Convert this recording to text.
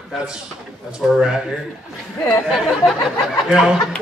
That's where we're at here. And, you know,